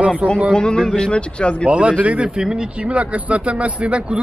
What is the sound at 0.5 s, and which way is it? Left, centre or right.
Speech, centre.